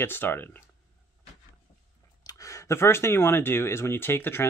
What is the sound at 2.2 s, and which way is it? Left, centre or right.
Speech, left.